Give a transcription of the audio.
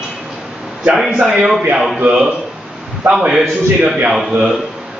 讲义上也有表格，待会会出现个表格。